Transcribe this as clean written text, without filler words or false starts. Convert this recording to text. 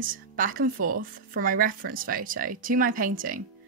Back and forth from my reference photo to my painting.